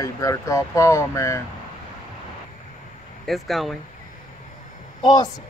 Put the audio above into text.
You better call Paul, man. It's going. Awesome.